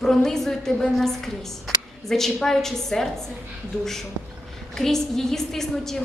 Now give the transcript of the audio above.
Пронизують тебе наскрізь, зачіпаючи серце, душу. Крізь її стиснуті.